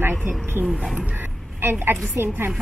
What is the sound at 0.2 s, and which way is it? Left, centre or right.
A woman's voice, right.